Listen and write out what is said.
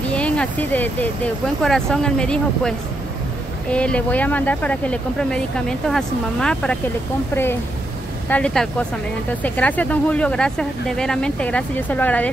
Bien, así de buen corazón, él me dijo, pues le voy a mandar para que le compre medicamentos a su mamá, para que le compre tal y tal cosa, me dijo. Entonces, gracias, don Julio, gracias, de veramente, gracias, yo se lo agradezco.